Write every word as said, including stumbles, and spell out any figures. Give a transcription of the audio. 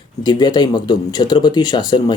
दिव्याताई मगदुम, छत्रपती शासन.